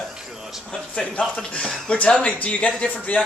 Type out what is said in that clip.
God. I'd say nothing. But tell me, do you get a different reaction?